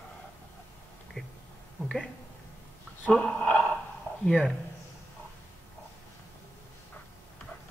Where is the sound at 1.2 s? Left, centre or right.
Centre.